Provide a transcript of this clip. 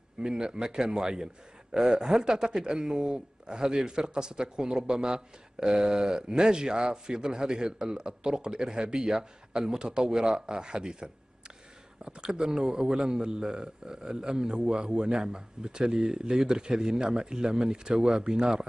من مكان معين. هل تعتقد أن هذه الفرقة ستكون ربما ناجعة في ظل هذه الطرق الإرهابية المتطورة حديثا؟ أعتقد أنه أولا الأمن هو نعمة، بالتالي لا يدرك هذه النعمة إلا من اكتوى بنار.